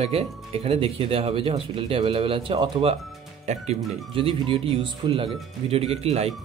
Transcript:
আপনাকে এখানে দেখিয়ে দেওয়া হবে যে হসপিটালটি অ্যাভেলেবেল আছে অথবা অ্যাক্টিভ নেই। যদি ভিডিওটি ইউজফুল লাগে, ভিডিওটিকে একটি লাইক।